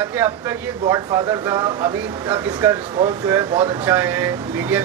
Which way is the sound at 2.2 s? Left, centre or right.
Centre.